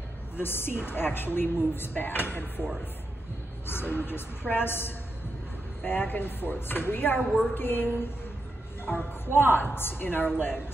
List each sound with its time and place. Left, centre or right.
0.4 s speech: left
3.6 s speech: left